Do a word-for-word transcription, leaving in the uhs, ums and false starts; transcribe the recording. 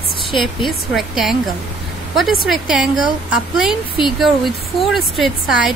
Shape is rectangle. What is rectangle? A plane figure with four straight sides.